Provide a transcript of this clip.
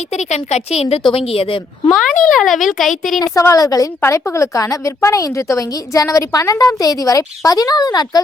கைத்தறி கண்காட்சி இன்று துவங்கியது. மாநில அளவில் கைத்தறி நெசவாளர்களின் படைப்புகளுக்கான விற்பனை இன்று துவங்கி ஜனவரி 12ஆம் தேதி வரை 14 நாட்கள்.